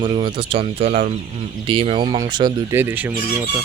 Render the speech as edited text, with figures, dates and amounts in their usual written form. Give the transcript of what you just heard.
মুরগির মতো চঞ্চল, আর ডিম এবং মাংস দুটোই দেশি মুরগির মতো।